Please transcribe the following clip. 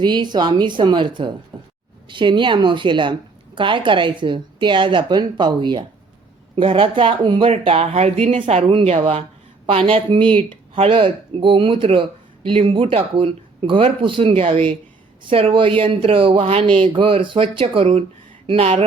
श्री स्वामी समर्थ. शनी अमावस्येला काय करायचं ते आज आपण पाहूया. घराचा उंबरठा हळदीने सारवून घ्यावा. पाण्यात मीठ, हळद, गोमूत्र, लिंबू टाकून घर पुसून घ्यावे. सर्व यंत्र, वाहने, घर स्वच्छ करून नारळ.